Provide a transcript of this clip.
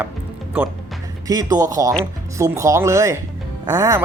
กด ที่ตัวของสุ่มของเลย